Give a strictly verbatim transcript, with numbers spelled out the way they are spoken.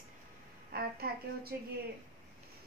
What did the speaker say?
আর থাকে হচ্ছে গিয়ে।